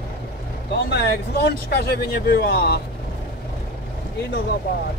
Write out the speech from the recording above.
Tomek, złączka żeby nie była. I no zobacz.